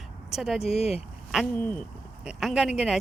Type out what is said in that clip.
차라리 안 가는 게.